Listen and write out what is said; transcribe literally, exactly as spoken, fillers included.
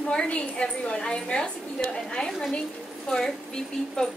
Morning, everyone. I am Meryl Sequido and I am running for V P Public.